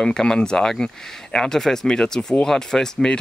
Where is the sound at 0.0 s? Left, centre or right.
Centre.